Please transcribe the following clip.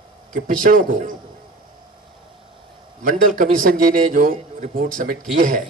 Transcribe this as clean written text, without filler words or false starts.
कि पिछड़ों को मंडल कमीशन जी ने जो रिपोर्ट सबमिट की है।